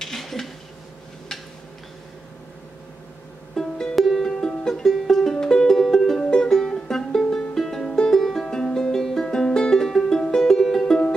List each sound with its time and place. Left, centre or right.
0.0 s a sound: centre
3.6 s music: centre
3.9 s music: centre
7.9 s music: centre
8.2 s music: centre
8.5 s music: centre